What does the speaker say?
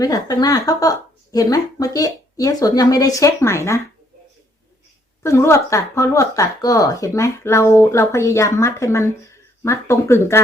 ไหมคะข้างหน้าเขาก็เห็นไหมเมื่อกี้เยสนยังไม่ได้เช็คใหม่นะ เพิ่งรวบตัดพอรวบตัดก็เห็นไหมเราพยายามมัดให้มัน มัดตรงกึ่งกลาง